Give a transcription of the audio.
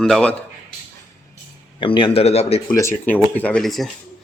અમદાવાદ. એમની અંદર જ આપણી ફૂલે સીટની ઓફિસ આવેલી છે.